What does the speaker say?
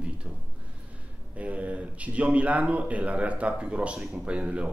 Invito. CDO Milano è la realtà più grossa di Compagnia delle